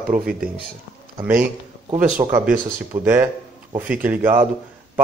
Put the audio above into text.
Providência. Amém? Curva a sua cabeça se puder, ou fique ligado.